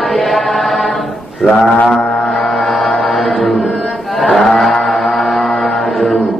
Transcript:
သာဓု သာဓု။